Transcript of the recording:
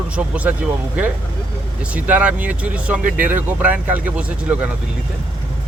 সব্যসাচী বাবুকে যে সীতারাম ইয়েচুরির সঙ্গে ডেরেক ওব্রায়েন কালকে বসেছিল কেন দিল্লিতে?